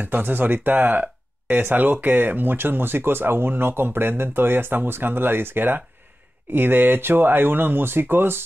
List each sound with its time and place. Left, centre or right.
0.0 s speech: right